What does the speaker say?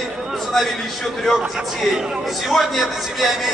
Усыновили еще трех детей. И сегодня эта семья имеет